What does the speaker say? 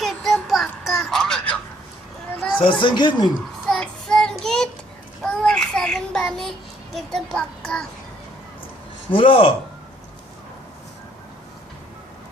Gitti parka. Sesin gitmiyor. Sesin git. Allah senin beni gitti parka. Murat.